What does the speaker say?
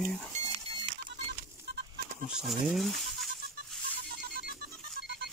Vamos a ver.